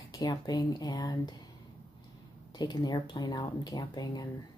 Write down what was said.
Camping and taking the airplane out and camping and